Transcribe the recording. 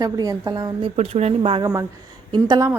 అప్పుడు ఎంతలా ఉంది, ఇప్పుడు చూడండి బాగా ఇంతలా.